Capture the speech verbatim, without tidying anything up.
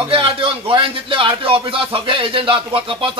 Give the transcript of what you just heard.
सगळे आरटीओ गोंयान जितले आरटीओ ऑफिसार सगळे एजंट आहा, तुका कपात.